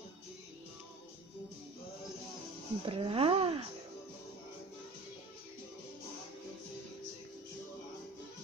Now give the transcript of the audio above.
Bravo.